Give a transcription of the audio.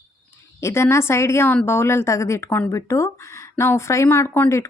ಇದನ್ನು ಸೈಡ್ಗೆ ಒಂದು ಬೌಲಲ್ಲಿ ತೆಗೆದಿಟ್ಕೊಂಡ್ಬಿಟ್ಟು ನಾವು ಫ್ರೈ ಮಾಡ್ಕೊಂಡು.